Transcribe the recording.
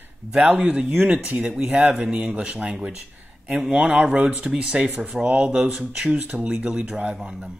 Value the unity that we have in the English language and want our roads to be safer for all those who choose to legally drive on them.